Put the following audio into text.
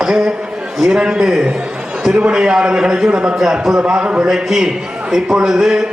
இரண்டு திருவிளையாடல்களையும் நமக்கு அற்புதமாக விளக்கி இப்பொழுது.